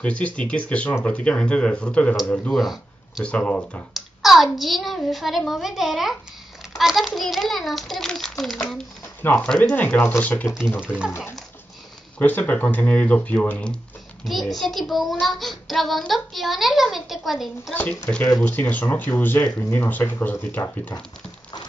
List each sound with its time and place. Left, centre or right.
0.0 s speech: centre
3.9 s a child's voice: centre
9.8 s speech: left
10.8 s speech: centre
11.1 s speech: left; by 13.7 s centre
14.2 s a child's voice: centre
18.1 s speech: centre
20.6 s speech: left